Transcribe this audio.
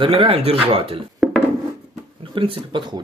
Замираем держатель. В принципе, подходит.